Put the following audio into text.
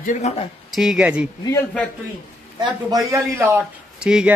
ठीक है जी। Real factory, ए Dubai वाली लाट। ठीक है।